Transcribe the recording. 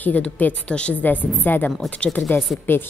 1567 od 45.